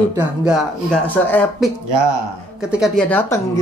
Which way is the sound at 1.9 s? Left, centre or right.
Right.